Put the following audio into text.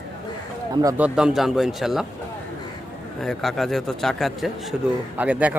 আমরা দরদাম জানবো ইনশাল্লাহ। কাকা যেহেতু চা খাচ্ছে, শুধু আগে দেখা।